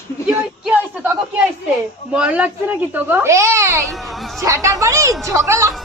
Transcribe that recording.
কি হইছে তোকে? কি হইছে? ভয় লাগছে নাকি তোকে? এই সেটার বাড়ি ঝগড়া লাগছে।